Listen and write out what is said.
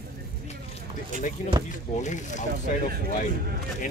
Like, he's bowling outside of wide.